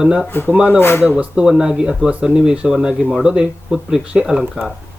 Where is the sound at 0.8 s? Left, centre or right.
Left.